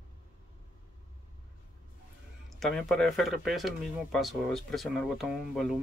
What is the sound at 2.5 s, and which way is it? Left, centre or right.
Speech, centre.